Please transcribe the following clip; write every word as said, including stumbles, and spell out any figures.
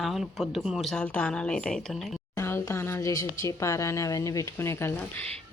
ఆవులు పొద్దుకు మూడు సార్లు తానాలు అయితే అవుతున్నాయి. ఆవులు తానాలు చేసి వచ్చి పారాని అవన్నీ పెట్టుకునే కల్లా.